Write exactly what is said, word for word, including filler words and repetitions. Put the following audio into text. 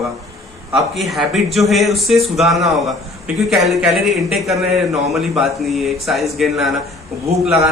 आपकी हैबिट जो है उससे सुधारना होगा, क्योंकि कैलोरी इंटेक करना नॉर्मली बात नहीं है। एक साइज गेन लाना, भूख लगाना।